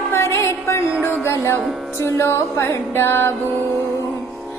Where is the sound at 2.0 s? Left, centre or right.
Left.